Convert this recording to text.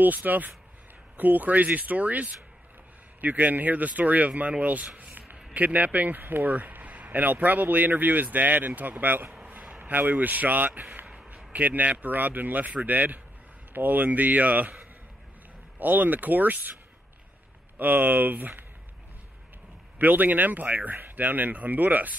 Cool stuff, cool crazy stories. You can hear the story of Manuel's kidnapping, and I'll probably interview his dad and talk about how he was shot, kidnapped, robbed, and left for dead, all in the course of building an empire down in Honduras.